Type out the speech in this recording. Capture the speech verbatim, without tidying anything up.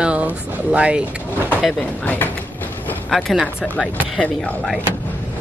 Smells like heaven. Like, I cannot touch, like heaven, y'all. Like.